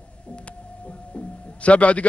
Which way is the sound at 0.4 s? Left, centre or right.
Left.